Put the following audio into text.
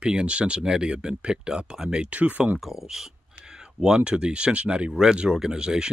In Cincinnati had been picked up, I made two phone calls. One to the Cincinnati Reds organization.